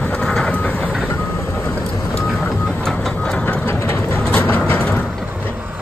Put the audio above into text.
(no speech)